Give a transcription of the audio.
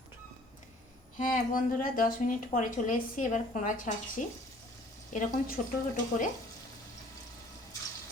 হ্যাঁ বন্ধুরা, 10 মিনিট পরে চলে এসেছি। এবার কোঁড়া ছাড়ছি এরকম ছোটো ছোটো করে।